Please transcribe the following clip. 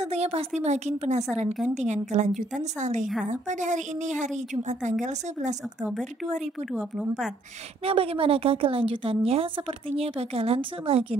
Tentunya pasti makin penasaran kan dengan kelanjutan Saleha pada hari ini, hari Jumat tanggal 11 Oktober 2024. Nah, bagaimanakah kelanjutannya? Sepertinya bakalan semakin